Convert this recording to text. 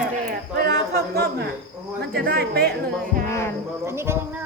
เวลาเข้ากล้องอ่ะ มันจะได้เป๊ะเลย แม่น อันนี้ก็ยังน่า